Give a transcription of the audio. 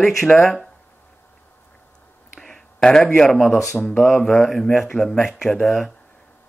Beləliklə, Ərəb yarımadasında və ümumiyyətlə Məkkədə.